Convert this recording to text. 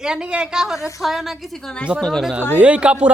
এদিকে কাপড়ে ছয় না কিছু করে না। যত্ন করে না। এই কাপড়।